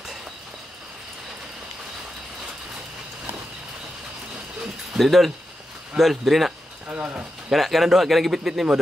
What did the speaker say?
Diri dol. Dol, diri na. Kana duha, kana gibitbit nimo.